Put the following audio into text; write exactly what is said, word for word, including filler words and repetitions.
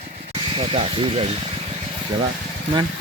ก็จ้าซื้อเลยเดี๋ยวว่า มัน